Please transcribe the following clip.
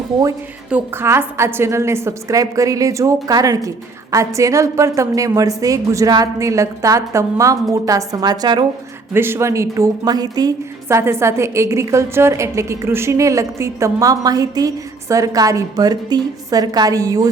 હોય તો ખાસ આ ચેનલને સબસ્ક્રાઈબ કરી લેજો, કારણ કે આ ચેનલ પર તમને મળશે ગુજરાતને લગતા તમામ મોટા સમાચારો, વિશ્વની ટોપ માહિતી, સાથે સાથે એગ્રીકલ્ચર એટલે કે કૃષિને લગતી તમામ માહિતી, સરકારી ભરતી, સરકારી યોજના.